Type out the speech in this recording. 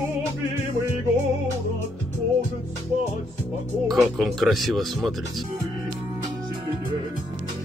Любимый город может спать спокойно. Как он красиво смотрится.